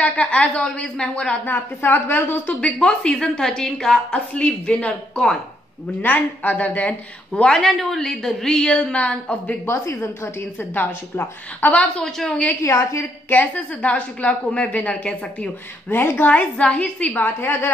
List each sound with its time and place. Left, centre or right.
0.0 s a woman's voice: left
1.4 s a woman's voice: left
2.6 s a woman's voice: centre
4.3 s a woman's voice: left
5.1 s a woman's voice: centre
6.0 s a woman's voice: left
7.4 s a woman's voice: centre
9.9 s a woman's voice: left
12.0 s a woman's voice: centre
13.3 s a woman's voice: left
15.9 s a woman's voice: left
16.3 s a woman's voice: left
17.2 s a woman's voice: left